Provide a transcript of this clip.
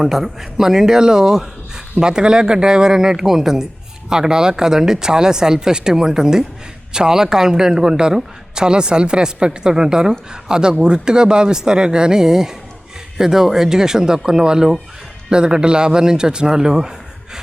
ఉంటారు. మన ఇండియాలో బతకలేక డ్రైవర్ అన్నట్టుగా ఉంటుంది. అక్కడ అలా కాదండి, చాలా సెల్ఫ్ ఎస్టీమ్ ఉంటుంది, చాలా కాన్ఫిడెంట్గా ఉంటారు, చాలా సెల్ఫ్ రెస్పెక్ట్ తోటి ఉంటారు. అదొక వృత్తిగా భావిస్తారే కానీ ఏదో ఎడ్యుకేషన్ తక్కువ ఉన్న వాళ్ళు, లేదంటే లేబర్ నుంచి వచ్చిన వాళ్ళు.